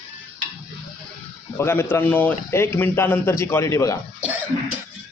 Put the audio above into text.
बघा मित्रांनो, 1 मिनिटानंतरची क्वालिटी बघा.